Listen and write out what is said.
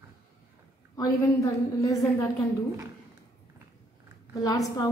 or even the less than that can do. The large sprout.